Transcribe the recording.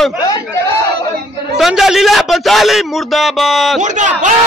संजय लीला भंसाली मुर्दाबाद। मुर्दाबाद।